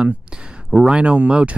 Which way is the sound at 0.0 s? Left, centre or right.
Centre.